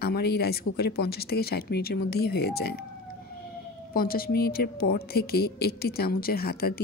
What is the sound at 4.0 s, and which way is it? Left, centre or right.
Speech, left.